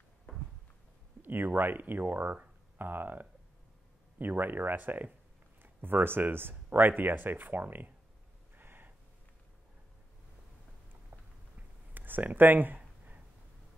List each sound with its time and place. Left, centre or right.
1.2 s speech: right
8.5 s gasp: right
11.9 s a sound: right